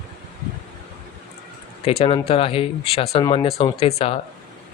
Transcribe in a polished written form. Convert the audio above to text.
त्याच्यानंतर आहे शासनमान्य संस्थेचा.